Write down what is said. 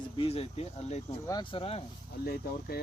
ಬೀಜ ಐತಿ, ಅಲ್ಲೇ ಐತಿ ನೋಡಿ. ಇವಾಗ ಸರ. ಅಲ್ಲೇ ಐತಿ ಅವ್ರ ಕೈ.